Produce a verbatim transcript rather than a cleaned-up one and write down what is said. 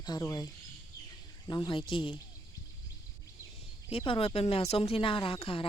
พารวย น้องหอยจี พี่พารวยเป็นแมวส้มที่น่ารักค่ะ